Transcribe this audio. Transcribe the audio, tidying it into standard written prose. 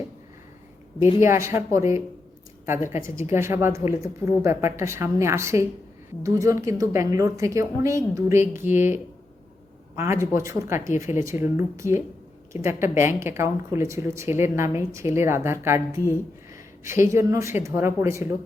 বেরিয়ে আসার পরে তাদের কাছে জিজ্ঞাসাবাদ হলে তো পুরো ব্যাপারটা সামনে আসেই। দুজন কিন্তু ব্যাঙ্গালোর থেকে অনেক দূরে গিয়ে 5 বছর কাটিয়ে ফেলেছিল লুকিয়ে, কিন্তু একটা ব্যাংক অ্যাকাউন্ট খুলেছিল ছেলের নামেই, ছেলের আধার কার্ড দিয়েই, সেই জন্য সে ধরা পড়েছিল।